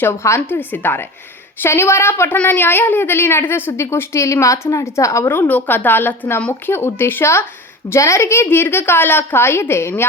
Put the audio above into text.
ಚೌಹಾಣ್ ತಿಳಿಸಿದ್ದಾರೆ. ಶನಿವಾರ ಪಟ್ಟಣ ನ್ಯಾಯಾಲಯದಲ್ಲಿ ನಡೆದ ಸುದ್ದಿಗೋಷ್ಠಿಯಲ್ಲಿ ಮಾತನಾಡಿದ ಅವರು, ಲೋಕ ಅದಾಲತ್ನ ಮುಖ್ಯ ಉದ್ದೇಶ ಜನರಿಗೆ ದೀರ್ಘಕಾಲ ಕಾಯದೆ.